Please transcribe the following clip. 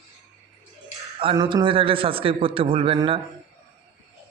আর নতুন হয়ে থাকলে সাবস্ক্রাইব করতে ভুলবেন না।